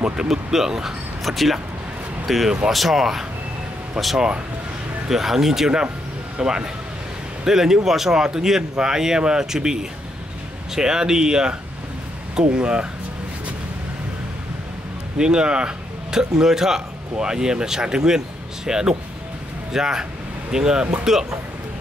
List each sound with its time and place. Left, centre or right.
0.0 s speech: centre
1.2 s speech: centre
6.4 s speech: right
12.5 s speech: right
15.1 s speech: centre